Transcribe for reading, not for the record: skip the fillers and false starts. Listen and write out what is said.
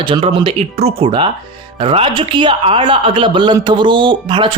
ಜನರ ಮುಂದೆ ಇಟ್ಟರೂ ಕೂಡ ರಾಜಕೀಯ ಆಳ ಅಗಲ ಬಲ್ಲಂಥವರು ಬಹಳ.